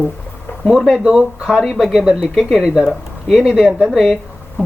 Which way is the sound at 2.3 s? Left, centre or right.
Centre.